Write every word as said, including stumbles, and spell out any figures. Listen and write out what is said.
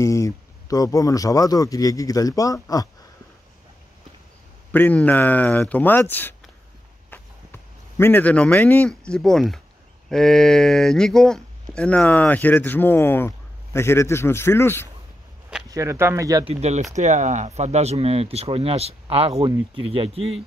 Το επόμενο Σαββάτο, Κυριακή και τα λοιπά. Α, πριν ε, το μάτς. Μείνετε ενωμένοι. Λοιπόν, ε, Νίκο, ένα χαιρετισμό, να χαιρετήσουμε τους φίλους. Χαιρετάμε για την τελευταία, φαντάζομαι, της χρονιάς άγωνη Κυριακή.